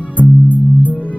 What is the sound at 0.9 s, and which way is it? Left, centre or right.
Music, left.